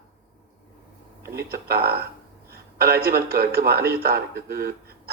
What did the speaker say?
อนิจจตา อะไรที่มันเกิดขึ้นมาอนิจจตาเนี่ยก็คือ